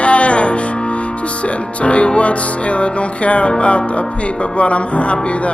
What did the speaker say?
Cash. Just sit and tell you what, sailor, don't care about the paper, but I'm happy that.